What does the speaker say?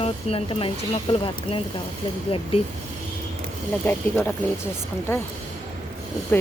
అవుతుందంటే మంచి మొక్కలు బతకనేది కావట్లేదు. గడ్డి, ఇలా గడ్డి కూడా క్లియర్ చేసుకుంటే.